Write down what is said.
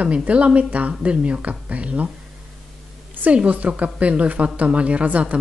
La metà del mio cappello. Se il vostro cappello è fatto a maglia rasata.